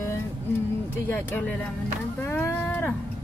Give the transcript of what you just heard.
ጥያቄው ሌላ ምን ነበረ?